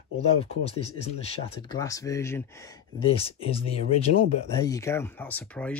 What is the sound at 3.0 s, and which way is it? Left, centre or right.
Speech, left.